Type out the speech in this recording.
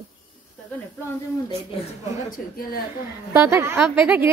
Tos peb tag kis.